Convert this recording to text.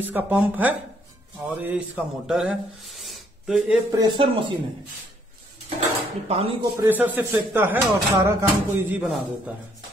इसका पंप है और ये इसका मोटर है। तो ये प्रेशर मशीन है, ये पानी को प्रेशर से फेंकता है और सारा काम को इजी बना देता है।